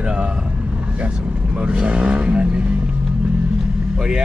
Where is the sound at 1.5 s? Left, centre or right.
Right.